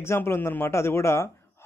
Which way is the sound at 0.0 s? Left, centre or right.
Left.